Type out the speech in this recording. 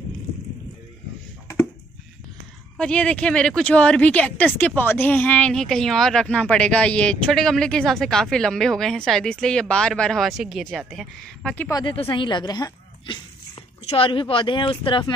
और ये देखिए मेरे कुछ और भी कैक्टस के पौधे हैं, इन्हें कहीं और रखना पड़ेगा। ये छोटे गमले के हिसाब से काफ़ी लंबे हो गए हैं शायद, इसलिए ये बार बार हवा से गिर जाते हैं। बाकी पौधे तो सही लग रहे हैं। कुछ और भी पौधे हैं उस तरफ।